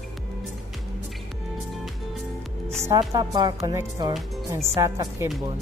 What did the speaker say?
SATA power connector and SATA cable.